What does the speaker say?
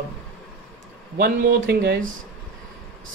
One more thing guys.